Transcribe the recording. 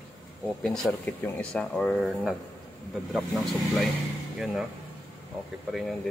Open circuit yung isa or nag-drop ng supply. Yun, no? Okay pa rin yung.